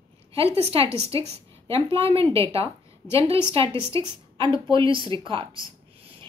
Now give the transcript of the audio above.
Health statistics, employment data, general statistics and police records.